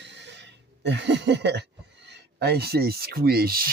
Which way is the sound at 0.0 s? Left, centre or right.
Right.